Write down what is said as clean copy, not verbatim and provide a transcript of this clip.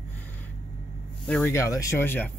There we go. That shows you.